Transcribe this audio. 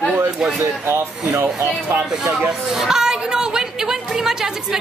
Would? Was it off topic, I guess? You know, it went pretty much as expected.